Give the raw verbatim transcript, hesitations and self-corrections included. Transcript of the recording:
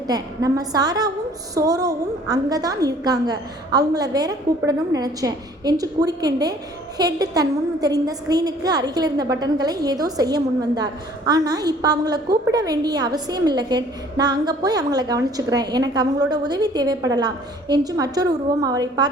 நம்ம சாராவும் சோரோவும் அங்கதான் இருக்காங்க. அவங்கள வேற கூப்பிடணும்னு நினைச்சேன் என்று கூறிக்கொண்டே ஹெட் தன் முன் தெரிந்த ஸ்கிரீனுக்கு அருகிலிருந்த பட்டன்களை ஏதோ செய்ய முன்வந்தார். ஆனா இப்ப அவங்கள கூப்பிட வேண்டிய அவசியமில்ல ஹெட். நான் அங்க போய் அவங்கள கவனிச்சுக்கிறேன். எனக்கு அவங்களோட உதவி தேவைப்படலாம் என்று மற்றொரு உருவம் அவரை பார்த்து.